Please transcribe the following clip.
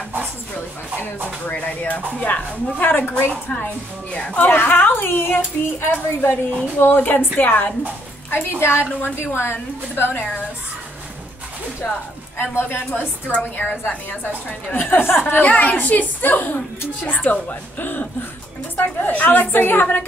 This is really fun, and it was a great idea. Yeah, we've had a great time. Yeah. Oh, Hallie beat everybody. Well, against Dad. I beat Dad in a 1v1 with the bow and arrows. Good job. And Logan was throwing arrows at me as I was trying to do it. Yeah, and she still won. She still won. I'm just that good. Alex, are you having a